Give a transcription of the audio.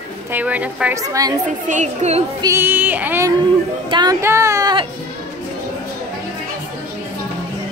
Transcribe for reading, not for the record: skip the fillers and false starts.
They were the first ones to see Goofy and Donald Duck.